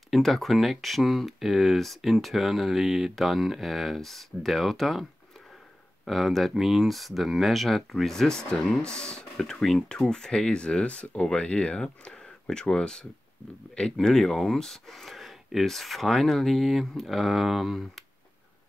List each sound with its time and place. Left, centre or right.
0.1 s speech: centre
6.0 s speech: centre